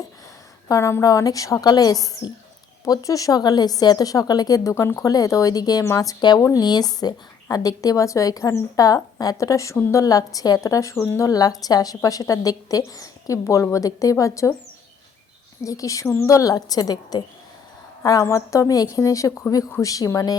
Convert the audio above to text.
কারণ আমরা অনেক সকালে এসেছি, প্রচুর সকালে এসেছি। এত সকালে কে দোকান খোলে? তো ওইদিকে মাছ কেবল নিয়ে এসছে। আর দেখতেই পাচ্ছ এখানটা এতটা সুন্দর লাগছে, এতটা সুন্দর লাগছে আশেপাশেটা দেখতে, কি বলবো। দেখতেই পাচ্ছ যে কি সুন্দর লাগছে দেখতে। আর আমার তো আমি এখানে এসে খুবই খুশি, মানে।